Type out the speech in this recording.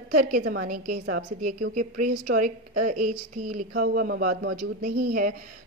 पत्थर के ज़माने के हिसाब से दिया, क्योंकि pre historic as थी, लिखा हुआ मवाद मौजूद नहीं है।